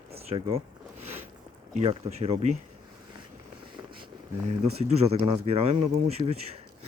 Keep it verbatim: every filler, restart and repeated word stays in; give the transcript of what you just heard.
Z czego i jak to się robi. Dosyć dużo tego nazbierałem, no bo musi być.